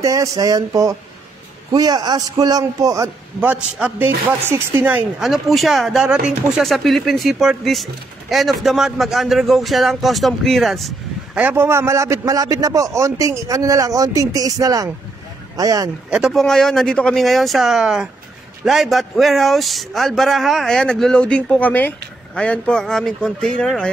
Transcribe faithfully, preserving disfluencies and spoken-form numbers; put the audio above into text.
Test, ayan po. Kuya, ask ko lang po at batch update batch sixty-nine. Ano po siya? Darating po siya sa Philippine Seaport this end of the month. Mag-undergo siya ng custom clearance. Ayan po ma'am, malapit, malapit na po. Onting, ano na lang, onting tiis na lang. Ayan. Ito po ngayon, nandito kami ngayon sa live at warehouse Al Baraha. Ayan, naglo-loading po kami. Ayan po ang aming container. Ayan.